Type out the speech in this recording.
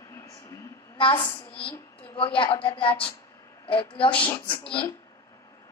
Nasri próbuje odebrać Grosicki.